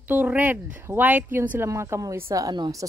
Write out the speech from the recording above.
To red. White yun sila mga kamuwi sa ano, sa